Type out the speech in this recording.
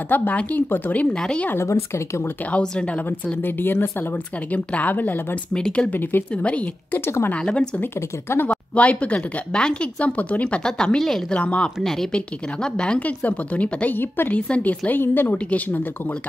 பார்த்தா பேங்கிங் பொறுத்தவரையும் நிறைய அலவன்ஸ் கிடைக்கும் உங்களுக்கு. ஹவுஸ் ரெண்ட் அலவன்ஸ்லேருந்து டிஎன்எஸ் அலவன்ஸ் கிடைக்கும், travel allowance, medical benefits, இந்த மாதிரி எக்கச்சக்கமான அலவன்ஸ் வந்து கிடைக்கிறதுக்கான வாய்ப்புகள் இருக்குது. பேங்க் எக்ஸாம் பொறுத்தவரையும் பார்த்தா தமிழில் எழுதலாமா அப்படின்னு நிறைய பேர் கேட்குறாங்க. பேங்க் எக்ஸாம் பொறுத்தவரையும் பார்த்தா இப்போ ரீசெண்ட் டேஸில் இந்த நோட்டிஃபிகேஷன் வந்திருக்கு உங்களுக்கு.